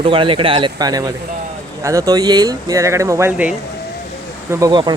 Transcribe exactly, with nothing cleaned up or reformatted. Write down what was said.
Photo काढायला इकडे आलेत पाण्यामध्ये. आता तो येईल, मी त्याच्याकडे मोबाईल देईल, मग बघू आपण.